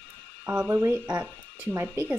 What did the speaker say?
all the way up to my biggest.